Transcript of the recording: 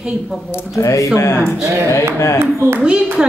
Capable of doing so much. Amen. If we can.